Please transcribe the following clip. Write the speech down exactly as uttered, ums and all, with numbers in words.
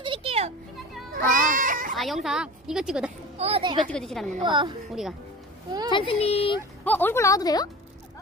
드릴게요. 아, 아 영상 이거 찍어. 어, 네. 이거 찍어주시라는 건가 봐. 우리가. 찬스님, 어, 얼굴 나와도 돼요?